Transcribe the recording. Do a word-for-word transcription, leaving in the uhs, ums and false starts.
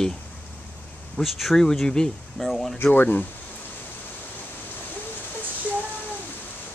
Which tree would you be? Marijuana. Jordan.